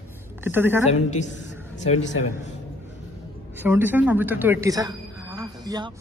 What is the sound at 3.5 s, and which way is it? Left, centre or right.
A woman's voice, centre.